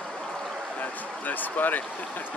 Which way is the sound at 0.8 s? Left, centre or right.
Left.